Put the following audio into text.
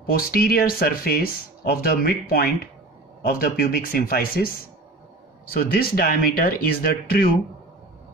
Posterior surface of the midpoint of the pubic symphysis. So this diameter is the true